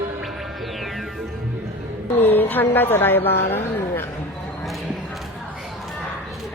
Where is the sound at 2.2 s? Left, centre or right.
Left.